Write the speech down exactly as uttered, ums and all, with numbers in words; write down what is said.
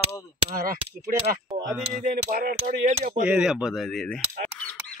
రా ఇప్పుడే రా. అది ఇదేని పారాడతాడు, ఏది ఏది అబ్బదు అది ఇది.